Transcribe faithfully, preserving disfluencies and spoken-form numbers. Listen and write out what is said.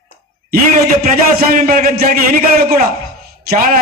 ఈ రోజు ప్రజాస్వామ్యం ప్రకారం జరిగే ఎన్నికలు కూడా చాలా.